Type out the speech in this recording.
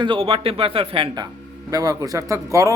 যে over temperature ফ্যানটা ব্যবহার করছি, অর্থাৎ গরম।